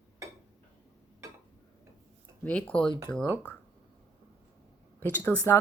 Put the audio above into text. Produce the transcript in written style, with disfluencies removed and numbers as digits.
Ve koyduk. Peçete ıslandı.